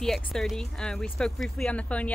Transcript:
CX-30. We spoke briefly on the phone.